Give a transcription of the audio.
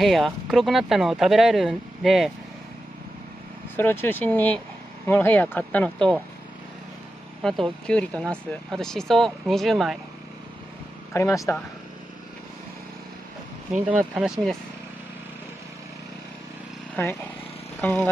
ヘア黒くなったのを食べられるんで、それを中心にモロヘイヤ買ったのと、あときゅうりとナス、あとしそ20枚借りました。ミニトマト楽しみです。はい。考